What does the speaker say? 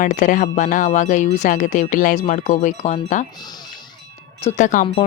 ಮಾಡ್ತಾರೆ ಹಬ್ಬನ, ಆವಾಗ ಯೂಸ್ ಆಗುತ್ತೆ, ಯುಟಿಲೈಸ್ ಮಾಡ್ಕೋಬೇಕು ಅಂತ. ಸುತ್ತ ಕಾಂಪೌಂಡ್.